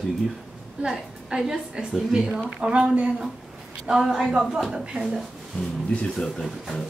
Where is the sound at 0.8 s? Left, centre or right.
Centre.